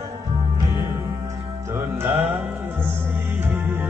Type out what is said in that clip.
Dawn lai a si.